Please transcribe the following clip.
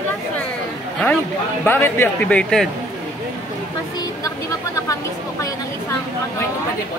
Wala, sir. Ay, bakit deactivated? Kasi, di ba po nakamiss po kayo ng isang ano?